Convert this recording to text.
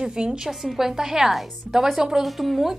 De 20 a 50 reais. Então vai ser um produto muito